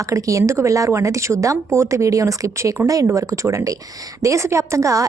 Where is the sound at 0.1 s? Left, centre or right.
Right.